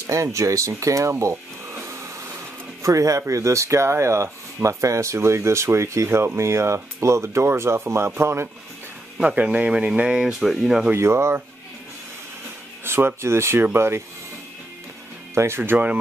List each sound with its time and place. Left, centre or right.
0.0 s speech: right
1.3 s a sound: right
2.8 s speech: right
9.2 s speech: centre
10.9 s speech: right
12.8 s speech: right
15.3 s speech: right